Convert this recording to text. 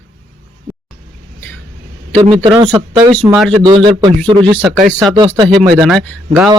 तर मित्रांनो, 27 मार्च 2025 रोजी सकाळी 7 वाजता हे मैदान आहे. गाव.